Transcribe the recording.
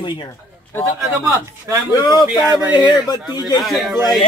Here. Ito ba? Family We're all family here, but TJ should fly.